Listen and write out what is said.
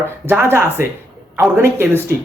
যা যা আছে অর্গানিক কেমিস্ট্রি।